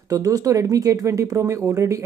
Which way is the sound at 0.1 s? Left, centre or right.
Right.